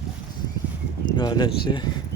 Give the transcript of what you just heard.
Lalesi.